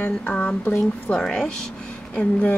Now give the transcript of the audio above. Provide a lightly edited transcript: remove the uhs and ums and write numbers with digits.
Bling Flourish. And then